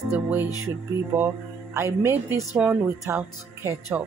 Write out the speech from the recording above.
The way it should be, but I made this one without ketchup.